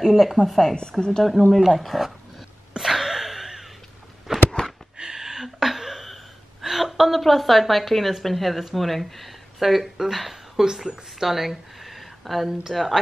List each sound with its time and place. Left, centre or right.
0.1 s a woman's voice: centre
0.7 s a woman's voice: left
1.7 s a woman's voice: centre
2.8 s a sound: centre
4.3 s a sound: centre
6.6 s a woman's voice: centre